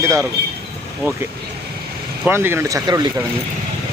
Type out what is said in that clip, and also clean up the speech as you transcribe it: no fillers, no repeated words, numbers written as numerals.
வேண்டியதாக இருக்கும். ஓகே, குழந்தைக்கு 2 சக்கரவள்ளி கிழங்கு.